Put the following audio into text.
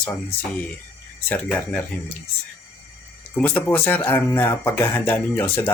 Si Sir Garner Jimenez. Kumusta po, sir, ang paghahanda ninyo sa